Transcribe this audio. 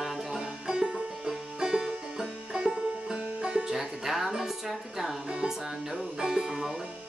I die. Jack of Diamonds, Jack of Diamonds, I know you from old.